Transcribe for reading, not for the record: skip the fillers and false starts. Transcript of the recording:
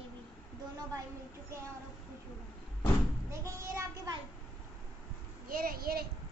भी दोनों भाई मिल चुके हैं और अब खुश हो गए। देखें ये रहे आपके भाई, ये रहे, ये रहे।